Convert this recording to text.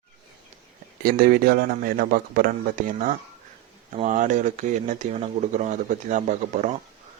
இந்த வீடியோவில் நம்ம என்ன பார்க்க போகிறோன்னு பார்த்தீங்கன்னா, நம்ம ஆடுகளுக்கு என்ன தீவனம் கொடுக்குறோம் அதை பற்றி தான் பார்க்க போகிறோம்.